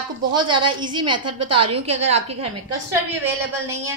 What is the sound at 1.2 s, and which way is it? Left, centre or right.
Speech, right.